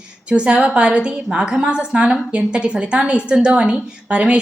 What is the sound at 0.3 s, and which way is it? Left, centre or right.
A woman's voice, centre.